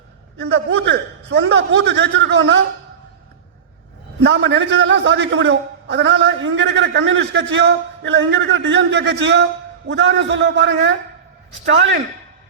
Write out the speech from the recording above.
இந்த பூத்து சொந்த பூத்து ஜெயிச்சிருக்கோம்னா நாம நினைச்சதெல்லாம் சாதிக்க முடியும். அதனால இங்க இருக்கிற கம்யூனிஸ்ட் கட்சியோ இல்ல இங்க இருக்கிற டிஎம்கே கட்சியோ, உதாரணம் சொல்ல பாருங்க, ஸ்டாலின்.